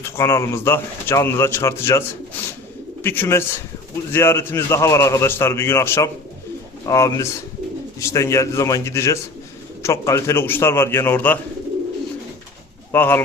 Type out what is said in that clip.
YouTube kanalımızda canlı da çıkartacağız. Bir kümes bu ziyaretimiz daha var arkadaşlar bir gün akşam. Abimiz işten geldiği zaman gideceğiz. Çok kaliteli kuşlar var gene orada. Bakalım.